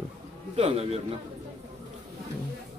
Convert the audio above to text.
Да, наверное.